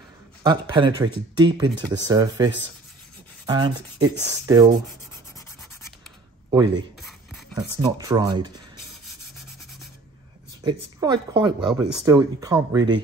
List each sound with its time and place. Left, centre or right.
0.4 s speech: centre
6.5 s speech: centre
7.0 s a sound: centre
7.5 s speech: centre
10.6 s speech: centre